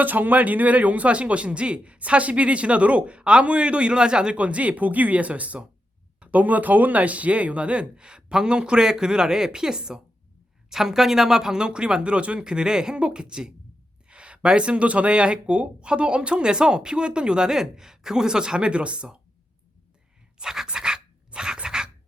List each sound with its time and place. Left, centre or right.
0.0 s speech: right
20.4 s pant: centre
20.7 s dog: centre